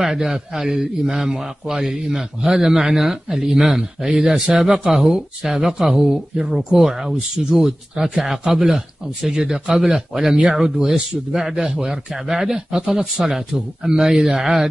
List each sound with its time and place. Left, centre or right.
0.0 s a man's voice: centre
4.1 s a man's voice: centre